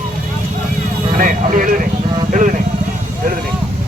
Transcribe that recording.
அண்ணே அப்படி எழுதுனே எழுதுனே எழுதுனே.